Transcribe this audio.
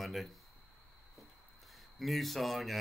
Monday. New song.